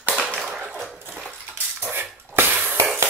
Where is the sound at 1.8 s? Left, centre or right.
Right.